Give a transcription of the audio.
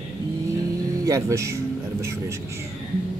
E ervas frescas.